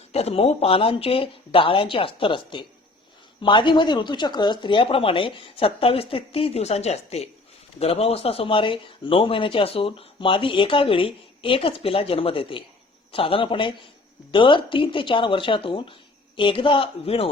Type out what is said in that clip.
त्यात मऊ पानांचे डहाळ्यांचे अस्तर असते. मादीमध्ये ऋतुचक्र स्त्रियाप्रमाणे 27 ते 30 दिवसांचे असते. गर्भावस्था सुमारे 9 महिन्याची असून मादी एका वेळी एकच पिला जन्म देते. साधारणपणे दर 3 ते 4 वर्षातून एकदा वीण.